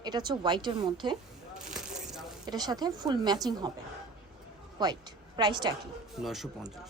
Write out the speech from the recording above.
এটা হচ্ছে হোয়াইটের মধ্যে, এটার সাথে ফুল ম্যাচিং হবে হোয়াইট। প্রাইসটা কি? 950।